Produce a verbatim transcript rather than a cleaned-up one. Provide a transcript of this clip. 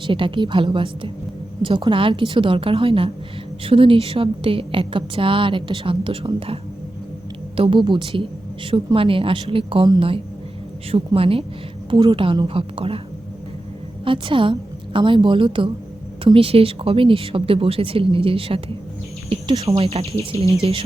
সেটাকেই ভালোবাসতে। যখন আর কিছু দরকার হয় না, শুধু নিঃশব্দে এক কাপ চা আর একটা শান্ত সন্ধ্যা। তবু বুঝি, সুখ মানে আসলে কম নয়, সুখ মানে পুরোটা অনুভব করা। আচ্ছা, আমায় বলো তো, তুমি শেষ কবে নিঃশব্দে বসেছিলে নিজের সাথে, একটু সময় কাটিয়েছিলে নিজের?